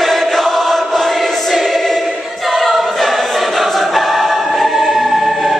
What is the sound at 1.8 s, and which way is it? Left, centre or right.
Choir, centre.